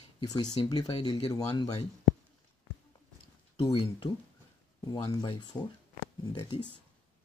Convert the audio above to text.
If we simplify it, we'll get 1 by 2 into 1 by 4, that is